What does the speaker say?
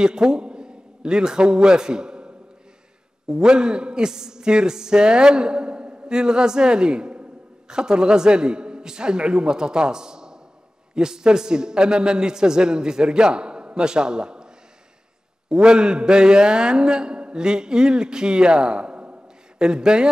للخواف والاسترسال للغزالي. خاطر الغزالي yesɛa lmeɛlumat aṭas, يسترسل, am aman yettazzalen di terga, ما شاء الله. والبيان لإلكيا. البيان.